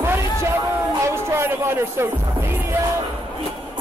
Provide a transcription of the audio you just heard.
Footage of her. I was trying to find her social media.